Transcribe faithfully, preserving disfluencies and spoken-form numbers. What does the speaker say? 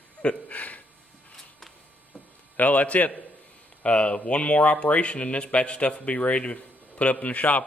Well, that's it. Uh, one more operation and this batch of stuff will be ready to put up in the shop.